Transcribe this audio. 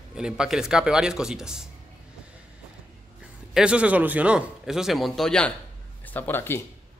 El empaque del escape, varias cositas. Eso se solucionó, eso se montó ya. Está por aquí.